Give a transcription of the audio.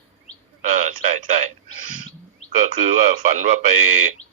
เออใช่ใช่ ก็คือว่าฝันว่าไป